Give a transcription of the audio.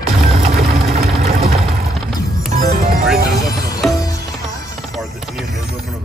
Are any of those open over there? Are any of those open over